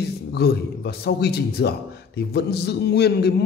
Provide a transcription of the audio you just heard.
Gửi và sau khi chỉnh sửa thì vẫn giữ nguyên cái.